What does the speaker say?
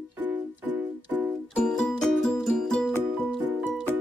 (no speech)